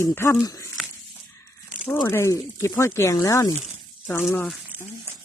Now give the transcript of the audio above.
กินถ้ำ โอ้ได้กินพ่อแกงแล้วนี่สองหนอ